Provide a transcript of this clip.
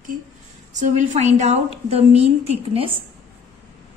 Okay, so we'll find out the mean thickness.